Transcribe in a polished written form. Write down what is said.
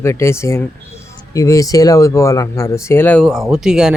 పెట్టేసి ఇవి sale అయిపోవాలంటున్నారు. Sale అవుతాయి కానీ.